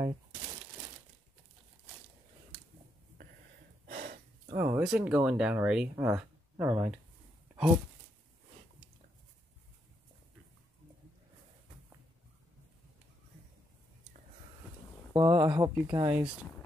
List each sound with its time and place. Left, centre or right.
3.8 s gasp: right
4.6 s speech: centre
15.1 s speech: centre